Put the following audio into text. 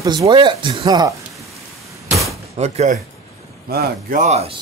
Is wet. Okay. My gosh.